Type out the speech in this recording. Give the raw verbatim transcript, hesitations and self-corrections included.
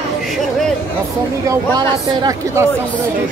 Nosso amigo é o barateiro aqui da São Benedito.